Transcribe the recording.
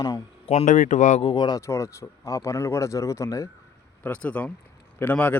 మనం కొండవీటి వాగు కూడా చూడొచ్చు. ఆ పనులు కూడా జరుగుతున్నాయి ప్రస్తుతం. పినమాక.